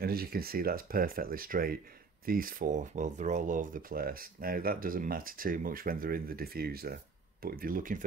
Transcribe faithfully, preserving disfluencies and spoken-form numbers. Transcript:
And as you can see, that's perfectly straight. These four, well, they're all over the place. Now, that doesn't matter too much when they're in the diffuser, but if you're looking for